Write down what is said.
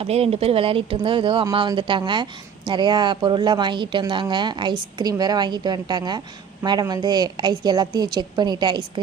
அப்படியே ரெண்டு பேரும் விளையாடிட்டு இருந்தோம். ஏதோ அம்மா வந்துட்டாங்க. நிறையா பொருள்லாம் வாங்கிட்டு வந்தாங்க. ஐஸ்கிரீம் வேறு வாங்கிட்டு வந்துட்டாங்க. மேடம் வந்து ஐஸ் எல்லாத்தையும் செக் பண்ணிவிட்டு ஐஸ்கிரீம்.